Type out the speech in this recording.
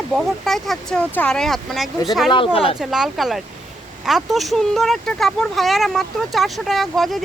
বহরটাই থাকছে হচ্ছে 2.5 হাত, মানে একদম শাড়ি বহর আছে, লাল কালার। এত সুন্দর একটা কাপড় ভাইয়ারা মাত্র 400 টাকা গজে।